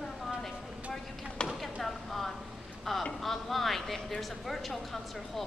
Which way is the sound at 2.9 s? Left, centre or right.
Centre.